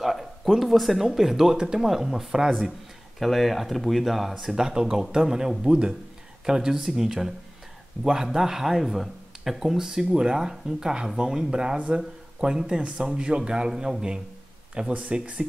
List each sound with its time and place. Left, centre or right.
0.0 s speech: centre
14.8 s speech: right